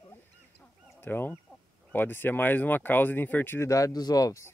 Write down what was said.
Então, pode ser mais uma causa de infertilidade dos ovos.